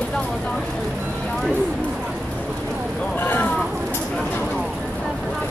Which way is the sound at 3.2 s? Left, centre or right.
Left.